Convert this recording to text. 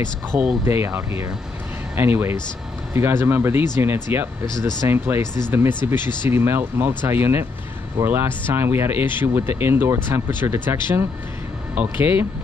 Nice cold day out here. Anyways, if you guys remember these units, yep, this is the same place. This is the Mitsubishi City Multiunit, where last time we had an issue with the indoor temperature detection. Okay.